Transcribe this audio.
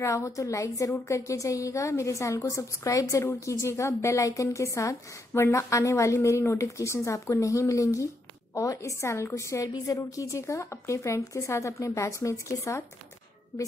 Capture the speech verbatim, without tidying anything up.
रहा हो तो लाइक ज़रूर करके जाइएगा, मेरे चैनल को सब्सक्राइब ज़रूर कीजिएगा बेल आइकन के साथ, वरना आने वाली मेरी नोटिफिकेशंस आपको नहीं मिलेंगी। और इस चैनल को शेयर भी ज़रूर कीजिएगा अपने फ्रेंड्स के साथ, अपने बैचमेट्स के साथ।